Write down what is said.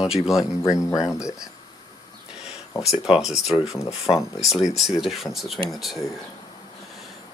RGB lighting ring round it. Obviously it passes through from the front, but you see the difference between the two.